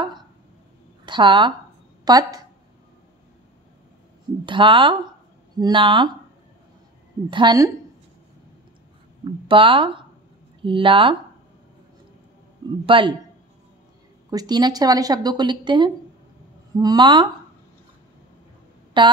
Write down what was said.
था, पथ, धा, ना, धन, बा, ला, बल। कुछ तीन अक्षर वाले शब्दों को लिखते हैं। मा, टा।